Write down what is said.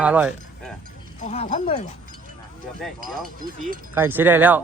500 เอา 5,000 เลยบ่ เกือบได้ เดี๋ยว สูสี ใกล้สิได้แล้ว